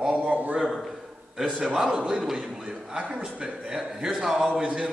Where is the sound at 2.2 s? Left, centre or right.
Centre.